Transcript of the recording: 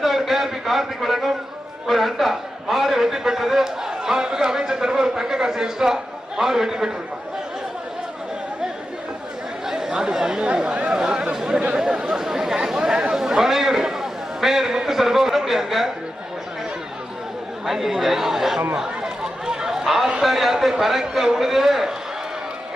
KRP Karthik வழங்கும் ஒரு அண்டா. மாடு வெற்றி பெற்றது. மாண்புமிகு அமைச்சர் தருவ ஒரு தங்க காசு எக்ஸ்ட்ரா. மாடு வெற்றி பெற்றிருப்பார். பனையூர் மேயர் முத்து சர்வ வர முடியாதுங்க. ஆத்தாடி ஆத்தை பறக்க விடுது.